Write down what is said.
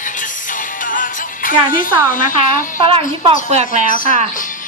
อย่างที่สองนะคะฝรั่งที่ปอกเปลือกแล้วค่ะ